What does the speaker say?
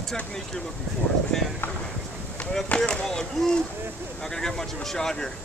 Technique you're looking for is the hand. Right up here, I'm all like, woo! Not gonna get much of a shot here.